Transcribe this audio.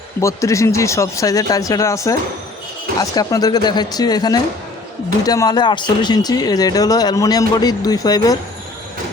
32 ইঞ্চি সব সাইজের টাইলস কাটার আছে। আজকে আপনাদেরকে দেখাচ্ছি এখানে দুইটা মালে 48 ইঞ্চি। এই যে এটা হলো অ্যালুমিনিয়াম বডি 2 ফাইভের।